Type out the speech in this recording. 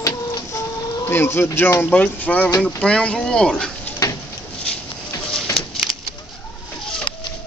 10-foot John boat, 500 pounds of water.